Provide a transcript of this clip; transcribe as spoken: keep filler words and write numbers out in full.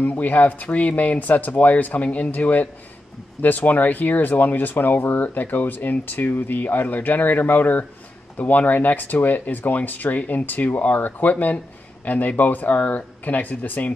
We have three main sets of wires coming into it. This one right here is the one we just went over that goes into the idler generator motor. The one right next to it is going straight into our equipment, and they both are connected to the same.